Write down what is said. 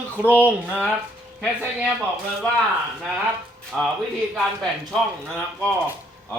โครงนะครับแค่แค่บอกเลยว่านะครับวิธีการแบ่งช่องนะครับก็